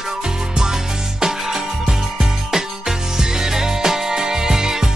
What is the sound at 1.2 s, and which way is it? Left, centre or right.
Music, centre.